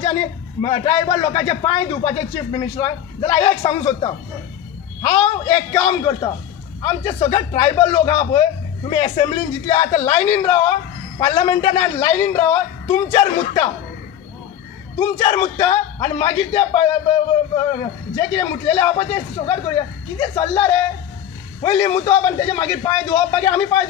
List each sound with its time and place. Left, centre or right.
0.0 s a man's voice: left
15.1 s a man's voice: left
18.1 s a man's voice: centre
22.6 s a man's voice: centre
23.0 s a man's voice: left